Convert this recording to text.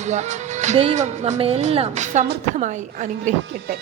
ദൈവം നമ്മെല്ലാം സമൃദ്ധമായി അനുഗ്രഹിക്കട്ടെ.